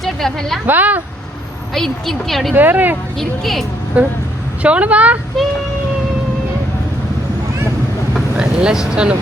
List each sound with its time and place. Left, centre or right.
0.0 s a woman's voice: centre
0.7 s speech: right
1.7 s a woman's voice: centre
2.6 s speech: right
3.2 s a woman's voice: centre
3.9 s speech: right
8.4 s speech: centre